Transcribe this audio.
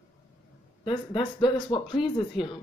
That's what pleases him.